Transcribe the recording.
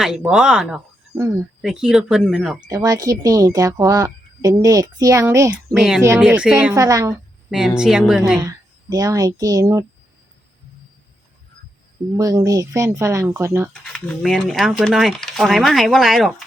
อีกบ่เนาะ อืม ได้ขี่รถเพิ่นแม่นหรอก แต่ว่าคลิปนี้จะขอเป็นเด็กเสียงเด้ แม่น เด็กเสียง เด็กเสี่ยง เด็กแฟนฝรั่ง แม่นเสี่ยงเบิ่งไง ค่ะเดี๋ยวให้เจนุชเบิ่งเด็กแฟนฝรั่งก่อนเนาะ แม่นนี่เอาเพิ่นน้อยเอาให้มาให้บ่หลายดอก